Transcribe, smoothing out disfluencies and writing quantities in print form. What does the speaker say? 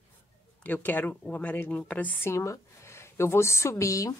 Eu quero o amarelinho pra cima. Eu vou subir.